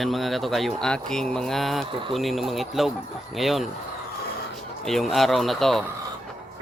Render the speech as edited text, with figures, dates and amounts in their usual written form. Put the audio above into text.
Yan mga katuka, yung aking mga kukunin ng mga itlog ngayon. Ngayong araw na to.